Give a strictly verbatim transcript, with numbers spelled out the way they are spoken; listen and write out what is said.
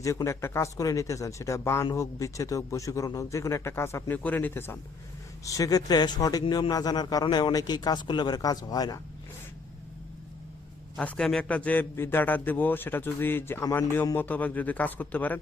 যে কোনো একটা কাজ করে নিতে চান, সেটা বান হোক, বিচ্ছেদ হোক, বশীকরণ হোক, যে কোনো একটা কাজ আপনি করে নিতে চান, সেক্ষেত্রে সঠিক নিয়ম না জানার কারণে অনেকেই কাজ করলে পরে কাজ হয় না। আজকে আমি একটা যে বিদ্যাটা দেবো, সেটা যদি আমার নিয়ম মোতাবেক যদি কাজ করতে পারেন।